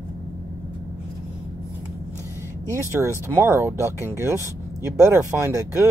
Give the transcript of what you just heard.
Easter is tomorrow, Duck and Goose. You better find a good